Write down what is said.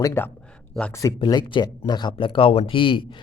เลขดับหลัก 10 เป็นเลข 7 นะครับ แล้วก็วันที่